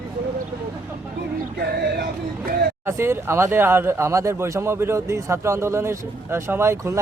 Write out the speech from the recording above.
নাসির আমাদের বৈষম্য বিরোধী ছাত্র আন্দোলনের সময় খুলনা।